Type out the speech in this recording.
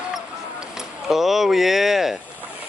Oh yeah.